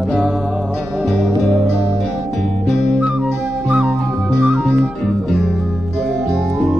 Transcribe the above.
Pueblo.